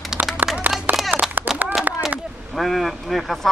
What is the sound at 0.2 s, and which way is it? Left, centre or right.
Clapping, right.